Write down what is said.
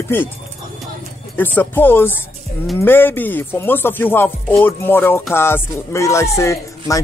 Repeat. If suppose, maybe for most of you who have old model cars, maybe like say